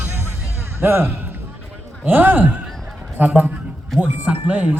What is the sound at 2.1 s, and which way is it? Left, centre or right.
Speech, right.